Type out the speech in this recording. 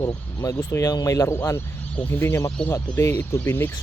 May gusto niyang may laruan. Kung hindi niya makuha today, it could be next.